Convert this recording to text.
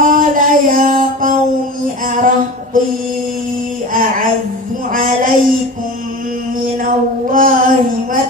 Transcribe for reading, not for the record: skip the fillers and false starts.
قال يا قوم أرهطي أعز عليكم من الله.